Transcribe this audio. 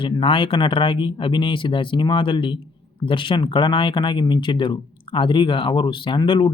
ನಾಯಕ ನಟರಾಗಿ ಅಭಿನಯಿಸಿದ ಸಿನಿಮಾದಲ್ಲಿ ದರ್ಶನ್ ಖಳನಾಯಕನಾಗಿ ಮಿಂಚಿದ್ದರು. ಆದ್ರೀಗ ಅವರು ಸ್ಯಾಂಡಲ್ ವುಡ್.